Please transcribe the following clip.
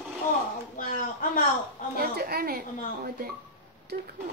Oh, wow. I'm out. I'm out. You have to earn it. I'm out. Oh, dude, come on.